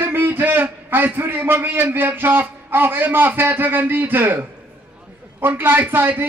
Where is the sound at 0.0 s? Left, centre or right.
Right.